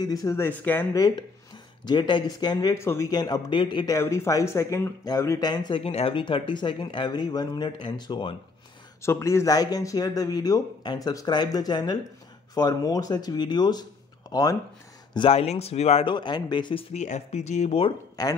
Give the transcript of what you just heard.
This is the scan rate, JTAG scan rate. So we can update it every 5 seconds, every 10 seconds, every 30 seconds, every 1 minute and so on. So please like and share the video and subscribe the channel for more such videos on Xilinx Vivado and Basys 3 FPGA board and